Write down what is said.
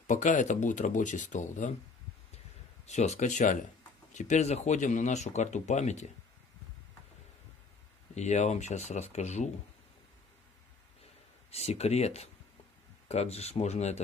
Пока это будет рабочий стол, да? Все, скачали. Теперь заходим на нашу карту памяти. Я вам сейчас расскажу секрет, как же можно это.